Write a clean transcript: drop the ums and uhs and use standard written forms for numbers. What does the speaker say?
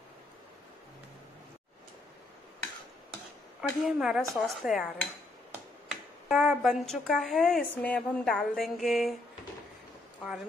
अब ये हमारा सॉस तैयार है, बन चुका है। इसमें अब हम डाल देंगे और।